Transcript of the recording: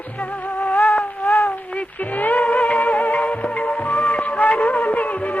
কে স্মরণের।